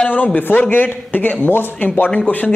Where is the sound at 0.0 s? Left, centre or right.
Left.